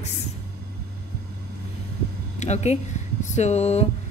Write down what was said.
Okay, so